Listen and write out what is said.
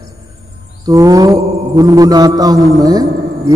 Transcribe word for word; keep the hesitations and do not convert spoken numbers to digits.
तो गुनगुनाता हूँ मैं।